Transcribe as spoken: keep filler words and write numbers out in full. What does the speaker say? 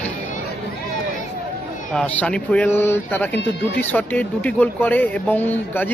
Sunny fuel তারা কিন্তু দুটি শটে দুটি গোল করে এবং গাজী।